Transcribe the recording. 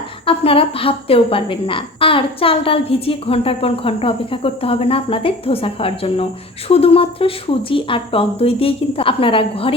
আপনারা ভাবতেও পারবেন না। আর চাল ডাল ভিজিয়ে ঘন্টার পর ঘন্টা অপেক্ষা করতে হবে না আপনাদের ধোসা খাওয়ার জন্য। শুধুমাত্র সুজি আর টক দই দিয়েই কিন্তু আপনারা ঘরে।